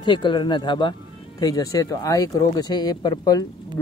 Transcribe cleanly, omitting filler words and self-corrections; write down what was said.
કલરના ધાબા થઈ જશે. તો આ એક રોગ છે એ પર્પલ.